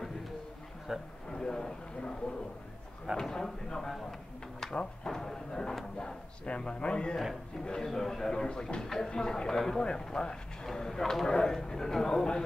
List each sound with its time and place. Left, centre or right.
0.9 s a man's voice: centre
1.3 s a sound: centre
3.2 s speech: centre
4.7 s drawer open or close: centre
6.4 s a man's voice: left
7.8 s speech: centre
8.5 s a man's voice: left
8.8 s speech: centre
9.1 s speech: centre
11.2 s a man's voice: centre